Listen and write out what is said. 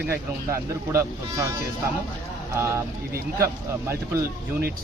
ఇక్కడ ఉన్న అందరూ కూడా ప్రోత్సాహం చేస్తాము. ఇది ఇంకా మల్టిపుల్ యూనిట్స్.